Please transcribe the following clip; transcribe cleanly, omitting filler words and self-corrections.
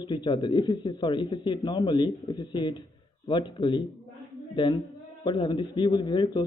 To each other. If you see, sorry, if you see it normally, if you see it vertically, then what will happen? This B will be very close.